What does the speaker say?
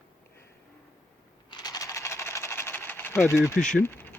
Hadi öpüşün.